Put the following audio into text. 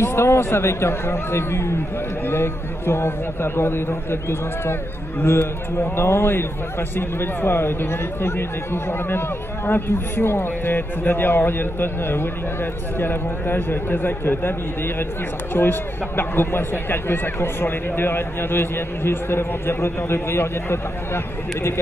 Distance avec un point prévu. Les concurrents vont aborder dans quelques instants le tournant et ils vont passer une nouvelle fois devant les tribunes et toujours la même impulsion en tête, c'est-à-dire Orielton Wellington qui a l'avantage, Kazakh David et Irene Fils Arcturus. Margot Moisson calque sa course sur les leaders, elle vient deuxième juste devant Diablotin de Brie, Orielton Martina et.